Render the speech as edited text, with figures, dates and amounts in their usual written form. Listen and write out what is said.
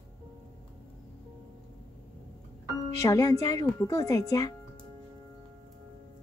少量加入，不够再加。